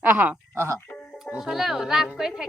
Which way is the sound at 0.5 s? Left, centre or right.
Right.